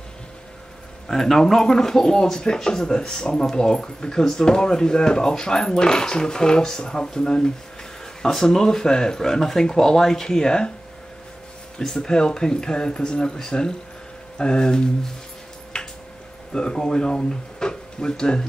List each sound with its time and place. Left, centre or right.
1.0 s speech: centre
11.8 s speech: centre
15.7 s a sound: left
16.5 s speech: centre